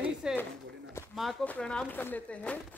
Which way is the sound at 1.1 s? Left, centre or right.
Centre.